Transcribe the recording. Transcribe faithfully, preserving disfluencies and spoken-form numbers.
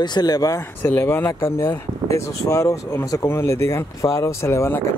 Hoy se le va, se le van a cambiar esos faros, o no sé cómo les digan, faros, se le van a cambiar.